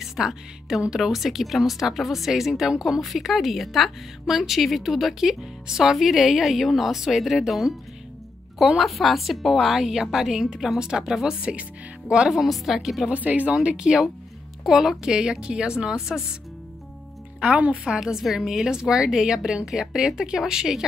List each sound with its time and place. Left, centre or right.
0.0 s a woman's voice: centre
13.1 s speech: right
13.6 s a woman's voice: centre
17.4 s speech: centre
17.8 s a woman's voice: centre